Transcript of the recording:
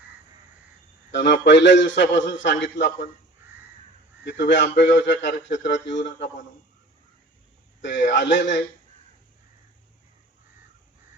त्यांना पहिल्या दिवसापासून सांगितलं आपण की तुम्ही आंबेगावच्या कार्यक्षेत्रात येऊ नका म्हणून, ते आले नाही.